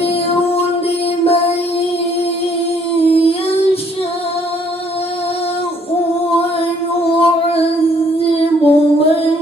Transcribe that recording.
لمن يشاء ويعذب من.